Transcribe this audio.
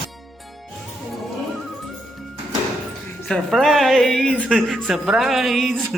Surprise, surprise.